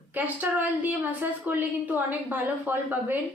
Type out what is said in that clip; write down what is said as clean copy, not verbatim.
Castor oil দিয়ে massage করলে কিন্তু অনেক ভালো ফল পাবেন।